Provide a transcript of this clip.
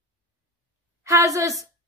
has us